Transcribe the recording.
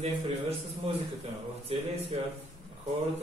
Един пример с музиката. В целия свят хората